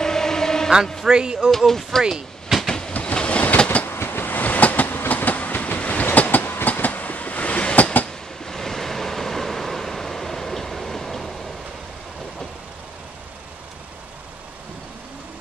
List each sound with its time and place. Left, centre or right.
0.0 s chant: centre
1.0 s a sound: centre
1.7 s speech: centre
2.6 s train: centre
3.2 s train: left
3.8 s train: left
4.2 s train: left
8.5 s waves: centre